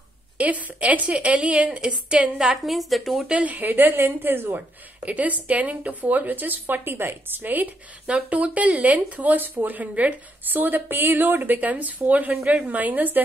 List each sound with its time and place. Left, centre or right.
0.4 s a woman's voice: right; by 3.3 s centre
3.3 s a woman's voice: right
8.3 s a woman's voice: right